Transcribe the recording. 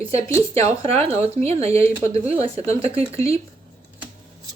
І ця пісня "Охрана, отмена", я її подивилася, там такий кліп.